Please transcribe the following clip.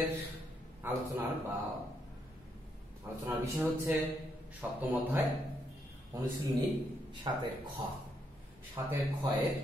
আলোচনার বিষয় হচ্ছে সপ্তম অধ্যায় অনুশীলনী 7-এর খ। 7-এর খ এর।